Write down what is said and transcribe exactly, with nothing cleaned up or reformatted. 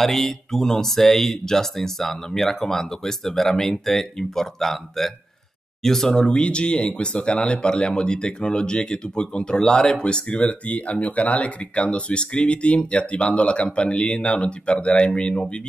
Tu non sei Justin Sun, mi raccomando, questo è veramente importante. Io sono Luigi e in questo canale parliamo di tecnologie che tu puoi controllare. Puoi iscriverti al mio canale cliccando su iscriviti e attivando la campanellina, non ti perderai i miei nuovi video.